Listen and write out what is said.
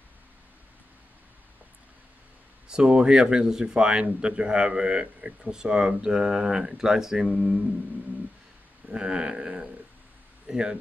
So here, for instance, you find that you have a conserved glycine here.